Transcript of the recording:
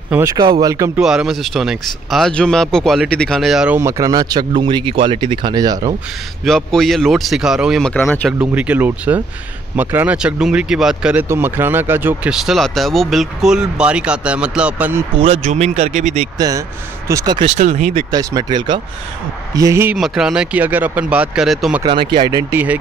नमस्कार, welcome to RMS Stonex. आज जो मैं आपको क्वालिटी दिखाने जा रहा हूँ, मकराना चक डूंगरी की क्वालिटी दिखाने जा रहा हूँ। जो आपको ये लोट्स दिखा रहा हूँ, ये मकराना चक डूंगरी के लोट्स है। मकराना चक डूंगरी की बात करें तो मकराना का जो क्रिस्टल आता है वो बिल्कुल बारीक आता है, मतलब अपन पूरा जूमिंग करके भी देखते हैं तो इसका क्रिस्टल नहीं दिखता इस मटेरियल का। यही मकराना की अगर अपन बात करें तो मकराना की आइडेंटिटी है।